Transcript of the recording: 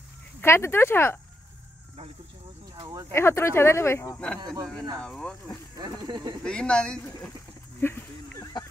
Cállate, trucha. Dale, trucha, vos. Esa trucha, dale, güey. Fina, dice.